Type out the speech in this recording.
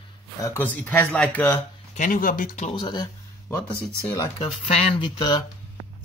Because it has like a, can you go a bit closer there? What does it say? Like a fan with a.